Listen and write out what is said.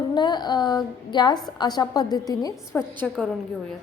पूर्ण गॅस अशा पद्धतीने स्वच्छ करून घेऊयात.